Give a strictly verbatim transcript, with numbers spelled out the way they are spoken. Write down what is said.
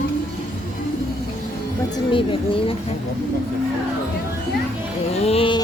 ก็จะมีแบบนี้นะคะ นี่